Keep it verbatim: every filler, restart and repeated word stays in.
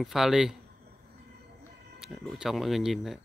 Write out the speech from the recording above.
Pha lê. Độ trong mọi người nhìn đấy.